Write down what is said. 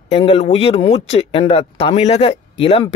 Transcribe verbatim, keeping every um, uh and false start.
எங்கள் உயிர் மூச்சு என்ற தமிழக இளம்.